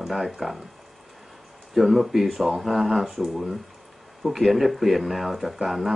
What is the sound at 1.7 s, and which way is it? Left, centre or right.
Speech, centre.